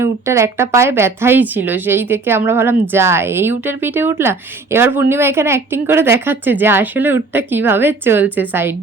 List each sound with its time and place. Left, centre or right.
0.0 s a woman's voice: centre